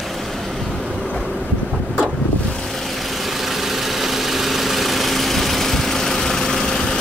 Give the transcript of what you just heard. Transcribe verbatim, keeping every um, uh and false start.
(no speech)